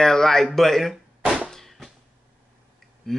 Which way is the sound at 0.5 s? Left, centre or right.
Centre.